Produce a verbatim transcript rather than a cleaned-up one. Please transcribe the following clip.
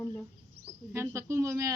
ह्यांचा कुंभमेळा.